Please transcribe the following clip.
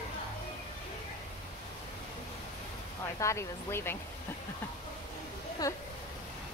Oh, I thought he was leaving.